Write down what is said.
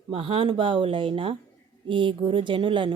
మహానుభావులైన ఈ గురుజనులను.